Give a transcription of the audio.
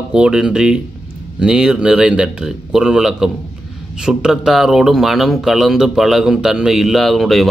கோடின்றி நீர் நிறைந்தற்று. குறள் விளக்கம்: சுற்றத்தாரோடு மனம் கலந்து பழகும் தன்மை இல்லாதவனுடைய.